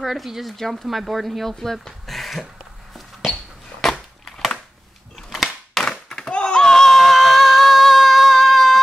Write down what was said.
Heard if you just jumped to my board and heel flipped. Oh!